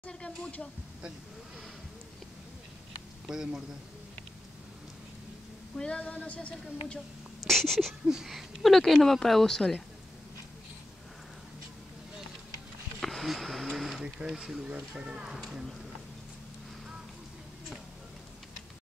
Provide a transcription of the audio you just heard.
Acerquen mucho. Dale. Puede morder. Cuidado, no se acerquen mucho. Vos lo querés nomás para vos sola. Listo, Milena, deja ese lugar para otra gente.